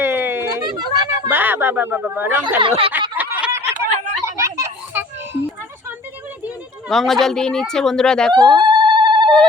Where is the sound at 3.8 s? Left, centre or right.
Right.